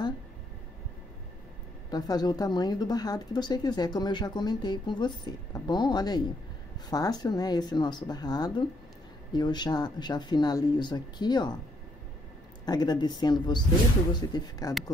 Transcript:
Pra fazer o tamanho do barrado que você quiser, como eu já comentei com você, tá bom? Olha aí, fácil, né, esse nosso barrado. Eu já finalizo aqui, ó, agradecendo você por você ter ficado comigo.